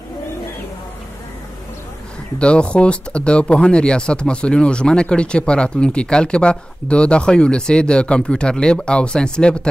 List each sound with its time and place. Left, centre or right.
2.3 s speech: centre